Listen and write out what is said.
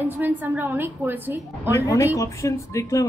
Arrangements আমরা অনেক করেছি। অনেক অপশনস দেখলাম।